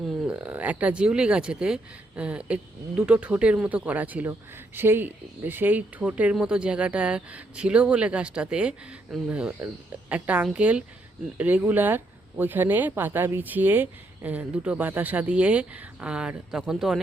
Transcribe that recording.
একটা জিউলি গাছেতে দুটো ঠোঁটের মতো করা ছিল। সেই সেই ঠোঁটের মতো জায়গাটা ছিল বলে গাছটাতে একটা আঙ্কেল রেগুলার ওইখানে পাতা বিছিয়ে দুটো বাতাসা দিয়ে, আর তখন তো অনেক।